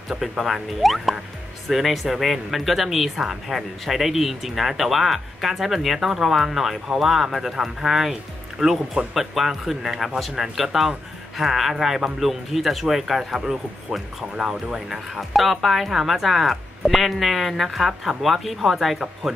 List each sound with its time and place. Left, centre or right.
0.2 s speech: centre
14.9 s speech: centre